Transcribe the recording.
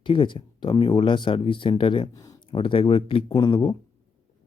ঠিক আছে? তো আমি ওলা সার্ভিস সেন্টারে ওটাতে একবার ক্লিক করে নেবো।